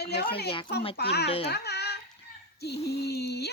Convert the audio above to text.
ใครอยากก็มาจิ้มเด้อ จี